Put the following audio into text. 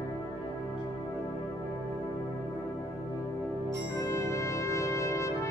(no speech)